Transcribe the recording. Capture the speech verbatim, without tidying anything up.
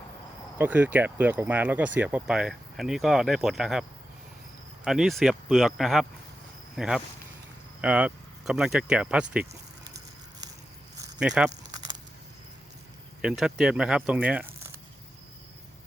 ก็คือแกะเปลือกออกมาแล้วก็เสียบเข้าไป อันนี้ก็ได้ผลนะครับ อันนี้เสียบเปลือกนะครับ นี่ครับ เอ่อกำลังจะแกะพลาสติก นี่ครับ เห็นชัดเจนไหมครับตรงนี้